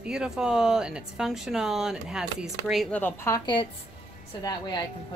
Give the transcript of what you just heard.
Beautiful, and it's functional, and it has these great little pockets, so that way I can put